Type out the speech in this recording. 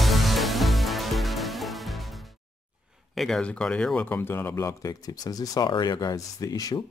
Hey guys, Ricardo here. Welcome to another Blog Tech Tips. As you saw earlier, guys, the issue.